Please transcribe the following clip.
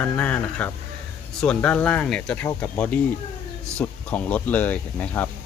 านหน้านะครับ ส่วนด้านล่างเนี่ยจะเท่ากับ body สุดของรถเลยเห็นไหมครับ